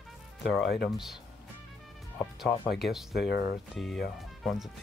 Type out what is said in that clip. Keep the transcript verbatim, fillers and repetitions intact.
There are items up top. I guess they are the uh, ones that